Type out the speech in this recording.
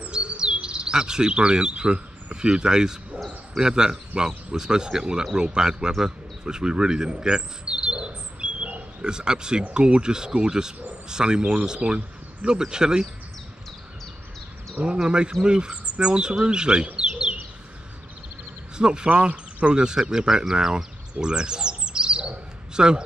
Absolutely brilliant for a few days. We had that, well, we were supposed to get all that real bad weather, which we really didn't get. It's absolutely gorgeous, gorgeous sunny morning this morning. A little bit chilly. And I'm going to make a move now onto Rugeley. It's not far, it's probably going to take me about an hour or less. So